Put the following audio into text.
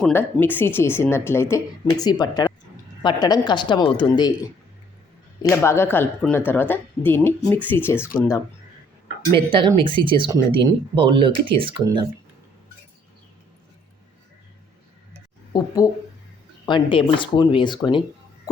Mixie చేసినట్లయితే mixie పట్టడం కష్టమవుతుంది. ఇలా బాగా కలుపుకున్న తర్వాత దీన్ని మిక్సీ చేసుకుందాం. మెత్తగా మిక్సీ చేసుకున్న దీన్ని బౌల్లోకి తీసుకుందాం. ఉప్పు 1 టేబుల్ స్పూన్ వేసుకొని.